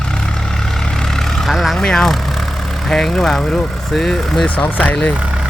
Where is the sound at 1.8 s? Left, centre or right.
Centre.